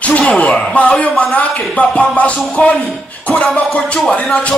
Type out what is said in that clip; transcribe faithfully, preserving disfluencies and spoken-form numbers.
Jua. Mawio maana yake mapambazukoni, kule ambako jua linacho.